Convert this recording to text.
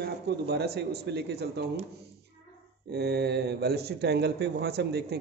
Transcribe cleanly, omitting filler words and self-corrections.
मैं आपको दोबारा से उस पर लेके चलता हूँ वेलोसिटी ट्रायंगल पे, वहाँ से हम देखते हैं।